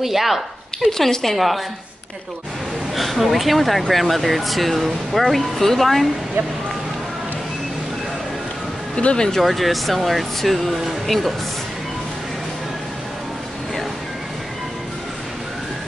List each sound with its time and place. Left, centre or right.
0.0 s speech: centre
2.9 s speech: centre
8.9 s speech: left
9.3 s speech: centre